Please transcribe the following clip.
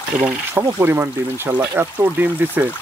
এবং সমপরিমাণ ডিম ইনশাল্লাহ। এত ডিম দিছে।